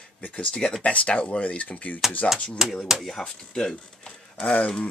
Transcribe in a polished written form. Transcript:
Because to get the best out of one of these computers, that's really what you have to do.